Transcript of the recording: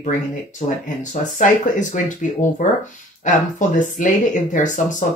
Bringing it to an end. So a cycle is going to be over for this lady. If there's some sort